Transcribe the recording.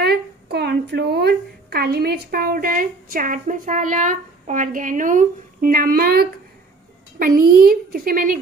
Cornflour, काली मिर्च powder, chaat masala, oregano, नमक, पनीर जिसे मैंने।